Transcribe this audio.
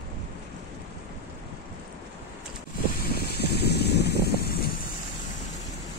(no speech)